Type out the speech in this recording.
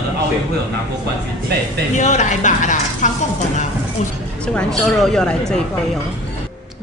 奥运会有拿过冠军，背牛来吧啦，胖公公啊！吃完瘦肉又来这一杯哦。